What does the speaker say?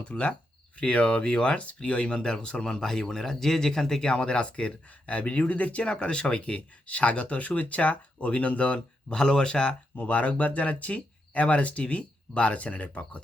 রহমতুল্লাহ। প্রিয় ভিউয়ার্স, প্রিয় ইমানদার মুসলমান ভাই বোনেরা, যে যেখান থেকে আমাদের আজকের ভিডিওটি দেখছেন, আপনাদের সবাইকে স্বাগত, শুভেচ্ছা, অভিনন্দন, ভালোবাসা, মোবারকবাদ জানাচ্ছি এমআরএস টিভি 12 চ্যানেলের পক্ষ।